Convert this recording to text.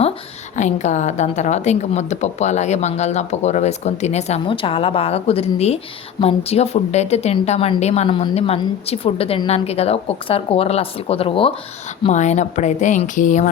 ఇంకా దాని తర్వాత ఇంకా ముద్దపప్పు అలాగే బంగాళదుంప కూర వేసుకొని తినేసాము. చాలా బాగా కుదిరింది. మంచిగా ఫుడ్ అయితే తింటామండి మనం ముందు మంచి ఫుడ్ తినడానికి కదా. ఒక్కొక్కసారి కూరలు అస్సలు కుదరవు. మా ఆయన అప్పుడైతే ఇంకేం.